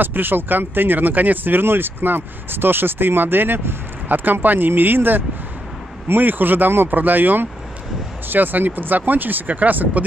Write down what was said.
Пришел контейнер, наконец-то вернулись к нам 106 модели от компании Mirinda. Мы их уже давно продаем. Сейчас они подзакончились, и как раз их.